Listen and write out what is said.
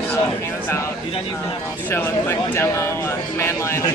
How it came about. I'll show a quick demo on command line.